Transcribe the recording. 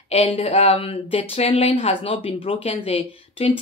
And the trend line has not been broken. The 20